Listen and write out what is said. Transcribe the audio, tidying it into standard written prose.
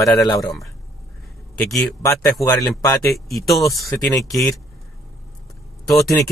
Parar a la broma. Que aquí basta de jugar el empate y todos se tienen que ir. Todos tienen que